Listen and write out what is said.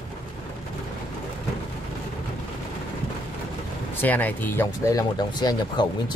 Xe này thì đây là một dòng xe nhập khẩu nguyên.